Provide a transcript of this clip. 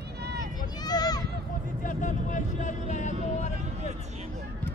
Codițele, nu cu poziția ta, nu mai ieși aiurea, e a doua oară când joci.